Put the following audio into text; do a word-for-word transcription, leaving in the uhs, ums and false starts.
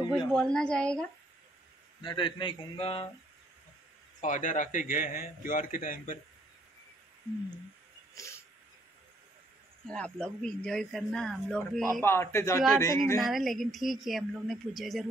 कुछ बोलना चाहेगा? मैं तो इतना ही कहूँगा, फादर आके गए हैं त्योहार के टाइम पर। और आप लोग भी इंजॉय करना, हम लोग भी पापा आते जाते रहेंगे। त्योहार तो नहीं मना रहे, लेकिन ठीक है, हम लोग ने पूजा जरूर।